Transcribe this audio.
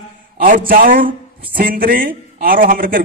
और चाउर सिंदरी और हमरे।